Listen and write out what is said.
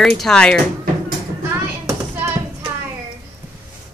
Very tired. I am so tired.